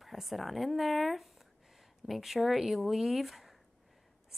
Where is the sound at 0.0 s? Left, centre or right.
Centre.